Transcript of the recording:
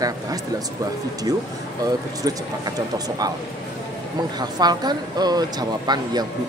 Saya bahas dalam sebuah video berjudul Jebakan Contoh Soal. Menghafalkan jawaban yang